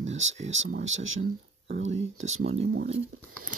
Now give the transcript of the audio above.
This ASMR session early this Monday morning.